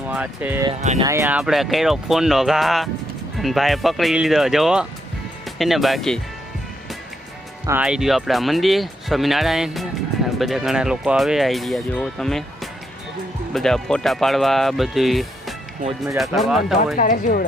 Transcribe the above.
આ છે અને અહીંયા આપણે કર્યો ફોનનો ઘા અને ભાઈ પકડી લીધો, જુઓ એને. બાકી આ આવી રહ્યું આપણા મંદિર સ્વામિનારાયણ. બધા ઘણા લોકો આવે, આવી રહ્યા, જુઓ તમે. બધા ફોટા પાડવા, બધી મોજ મજા કરવા આવતા હોય.